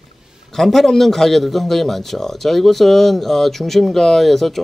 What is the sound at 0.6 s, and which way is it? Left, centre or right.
A man's voice, centre.